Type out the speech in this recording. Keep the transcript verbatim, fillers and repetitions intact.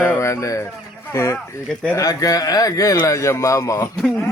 ဝဲနေအကအကလာယမမ။